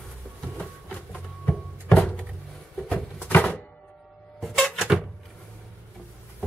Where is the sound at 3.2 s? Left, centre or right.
Left.